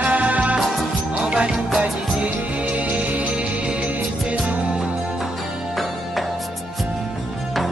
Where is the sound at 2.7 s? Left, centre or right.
Right.